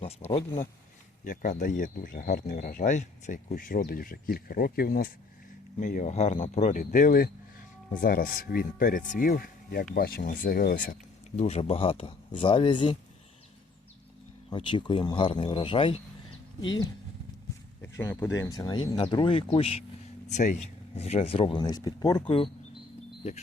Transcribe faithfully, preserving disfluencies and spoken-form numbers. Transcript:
Смородина, яка дає дуже гарний врожай. Цей кущ родить вже кілька років у нас. Ми його гарно прорідили. Зараз він перецвів. Як бачимо, з'явилося дуже багато зав'язі. Очікуємо гарний врожай. І якщо ми подивимося на, на другий кущ, цей вже зроблений з підпоркою. Якщо